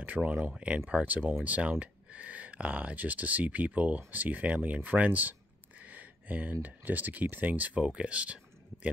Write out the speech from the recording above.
Toronto and parts of Owen Sound, just to see people, see family and friends, and just to keep things focused.